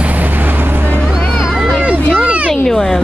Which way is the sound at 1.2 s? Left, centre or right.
Centre.